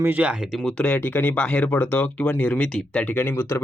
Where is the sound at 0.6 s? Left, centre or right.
Centre.